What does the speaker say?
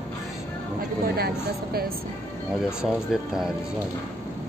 Olha o bordado dessa peça. Olha só os detalhes, olha.